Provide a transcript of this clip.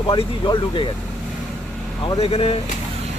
বাড়িতেই জল ঢুকে গেছে। আমাদের এখানে।